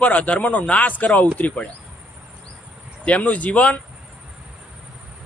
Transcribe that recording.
પર અધર્મનો નાશ કરવા ઉતરી પડ્યા. તેમનું જીવન.